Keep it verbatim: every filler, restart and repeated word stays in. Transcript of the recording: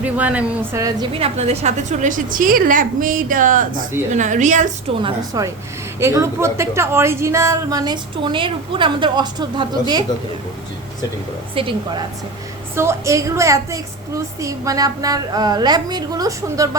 Everyone, আমি মুসাররাত জাবিন আপনাদের সাথে চলে এসেছি ল্যাবমেড না, real। Real stone আছে, হ্যাঁ। সরি, এগুলো প্রত্যেকটা অরিজিনাল মানে স্টোনের উপর আমাদের অষ্টধাতু দিয়ে সেটিং করা। সেটিং করা আছে। সো এগুলো এত এক্সক্লুসিভ, মানে আপনার ল্যাবমেডগুলো সুন্দর।